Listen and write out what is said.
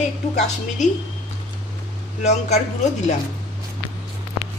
একটু কাশ্মীরি লঙ্কার গুঁড়ো দিলাম।